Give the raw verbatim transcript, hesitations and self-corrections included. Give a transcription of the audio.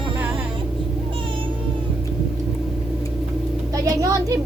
แต่ยายโยนที่